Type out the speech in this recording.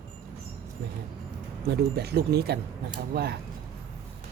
นะฮะ มาดูแบตลูกนี้กันนะครับว่า